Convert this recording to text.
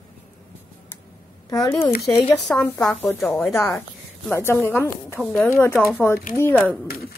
睇下呢度寫138個座位，但係唔係真嘅。咁同樣個狀況，呢兩。